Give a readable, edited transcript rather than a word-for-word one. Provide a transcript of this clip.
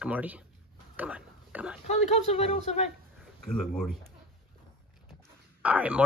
Morty. Come on, come on. Call the cops if I don't survive. Good luck, Morty. All right, Morty.